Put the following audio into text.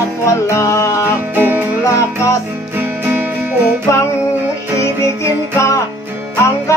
At wala akong lakas upang ibigin ka. Hanggang